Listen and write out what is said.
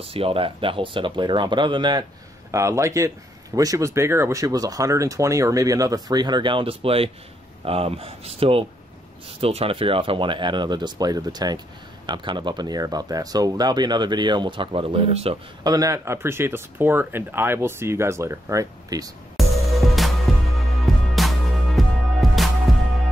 See all that whole setup later on. But other than that, I like it. I wish it was bigger. I wish it was 120 or maybe another 300 gallon display. Still trying to figure out if I want to add another display to the tank. I'm kind of up in the air about that. So that'll be another video, and we'll talk about it later. So other than that, I appreciate the support, and I will see you guys later. All right, peace.